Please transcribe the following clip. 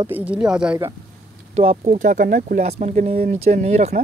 Easily आ जाएगा। तो आपको क्या करना है, खुले आसमान के नीचे नहीं रखना।